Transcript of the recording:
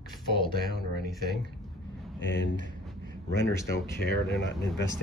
fall down or anything. And renters don't care. They're not investing.